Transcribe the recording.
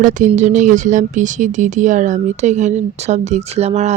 আমরা তিনজনে গেছিলাম, পিসি, দিদি আর আমি। তো এখানে সব দেখছিলাম। আর।